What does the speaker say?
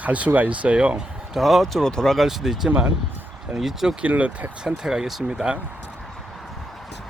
갈 수가 있어요. 저쪽으로 돌아갈 수도 있지만 저는 이쪽 길로 선택하겠습니다.